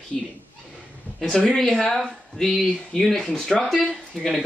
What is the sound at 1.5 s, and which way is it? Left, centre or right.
Speech, centre.